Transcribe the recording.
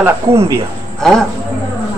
La cumbia. ¿Ah?